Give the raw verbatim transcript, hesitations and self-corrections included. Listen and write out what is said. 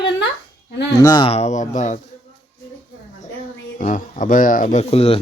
না? না, আবার আবার আবার খুলে।